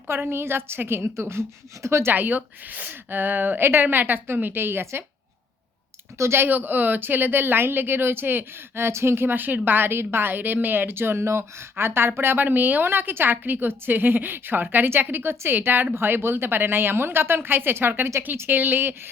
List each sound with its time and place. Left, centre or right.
0.1 s a woman's voice: right
2.1 s a woman's voice: right
6.1 s a woman's voice: right